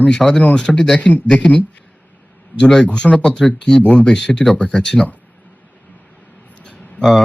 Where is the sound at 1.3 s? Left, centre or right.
Left.